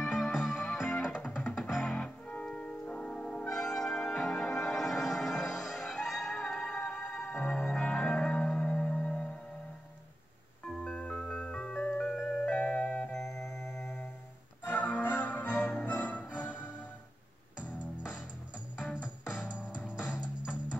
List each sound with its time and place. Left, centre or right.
0.0 s music: centre
1.2 s music: left
1.6 s music: centre
2.0 s music: centre
3.4 s music: centre
11.0 s music: centre
12.4 s music: centre
14.7 s music: left
17.6 s music: centre